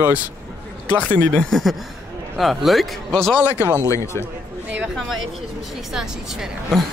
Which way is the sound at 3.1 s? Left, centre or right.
Centre.